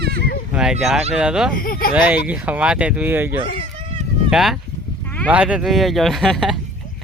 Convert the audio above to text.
ભાઈ હાથે તો રહી ગયો, માથે તું ગયો. હા, માથે તું ગયો.